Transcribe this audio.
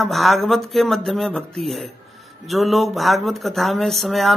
भागवत के मध्य में भक्ति है। जो लोग भागवत कथा में समय।